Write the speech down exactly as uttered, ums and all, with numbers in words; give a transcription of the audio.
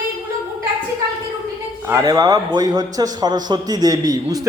এইগুলো গুটাচ্ছি, কালকে রুটিনে কি? আরে বাবা, বই হচ্ছে সরস্বতী দেবী, বুঝতে।